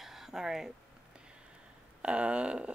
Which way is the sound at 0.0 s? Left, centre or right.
Centre.